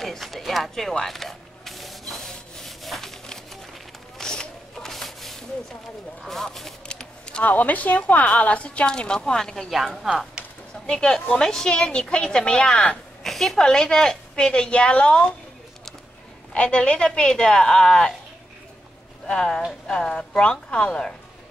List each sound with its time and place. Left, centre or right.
0.0 s mechanisms: centre
4.2 s a sound: centre
6.2 s a woman's voice: centre
6.9 s typing: centre
7.4 s a woman's voice: left; by 9.7 s centre
9.7 s a woman's voice: centre
10.4 s a sound: centre
10.9 s a woman's voice: centre
13.2 s a sound: centre
13.6 s a woman's voice: centre
16.5 s a woman's voice: left
19.2 s a woman's voice: centre